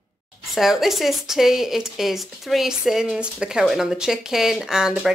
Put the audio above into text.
So this is tea. It is 3 sins for the coating on the chicken and the bread.